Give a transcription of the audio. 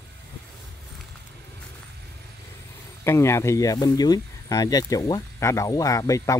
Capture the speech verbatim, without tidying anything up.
Căn nhà thì bên dưới à, gia chủ đã đổ à, bê tông.